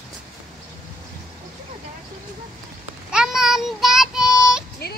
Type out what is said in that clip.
Tamam dedik.